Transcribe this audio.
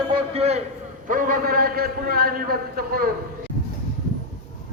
Vote দিয়ে সৌগত রায়কে পুনরায় নির্বাচিত করুন।